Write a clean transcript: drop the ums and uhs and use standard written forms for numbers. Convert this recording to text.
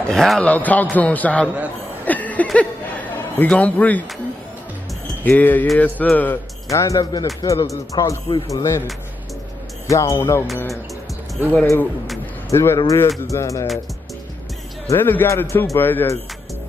Hello, talk to him, shout. We gon' preach. Yeah, sir. I ain't never been to Phillips. It's across the street from Lenox. Y'all don't know, man. This where the real designer at. Lenox got it too, but it just.